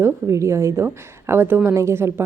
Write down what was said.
Video ಇದು. ಅವತ್ತು ಮನೆಗೆ ಸ್ವಲ್ಪ.